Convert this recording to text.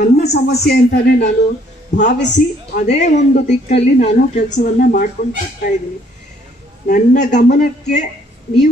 ನನ್ನ ಸಮಸ್ಯೆ ಅಂತಾನೆ ನಾನು ಭಾವಿಸಿ ಅದೇ ಒಂದು ದಿಕ್ಕಲ್ಲಿ ನಾನು ಕೆಲಸವನ್ನ ಮಾಡ್ಕೊಂಡು ಬರ್ತಾ ಇದ್ದೀನಿ. ನನ್ನ ಗಮನಕ್ಕೆ ನೀವು.